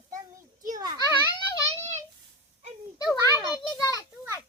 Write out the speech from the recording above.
તો મીઠી વાત. તું વાત એટલી કરે, તું વાત.